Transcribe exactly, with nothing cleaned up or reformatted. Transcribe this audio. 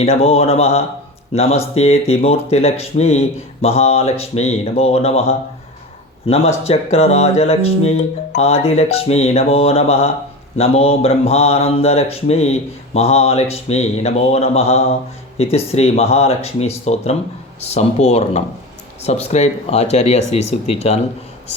నమో నమః. నమస్తే త్రిమూర్తిలక్ష్మీ మహాలక్ష్మీ నమో నమః. నమశ్చక్రరాజలక్ష్మీ ఆదిలక్ష్మీ నమో నమః. నమో బ్రహ్మానందలక్ష్మీ మహాలక్ష్మీ నమో నమః. ఇది శ్రీ మహాలక్ష్మీ స్తోత్రం సంపూర్ణం. సబ్స్క్రైబ్ ఆచార్య శ్రీ సూక్తి ఛానల్.